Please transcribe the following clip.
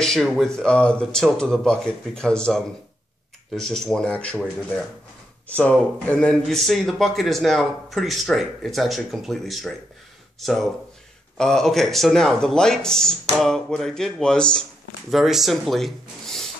Issue with the tilt of the bucket because there's just one actuator there. So, and then you see the bucket is now pretty straight. It's actually completely straight. So, okay, so now the lights, what I did was very simply,